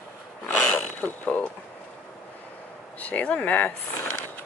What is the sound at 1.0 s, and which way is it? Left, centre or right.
Speech, left.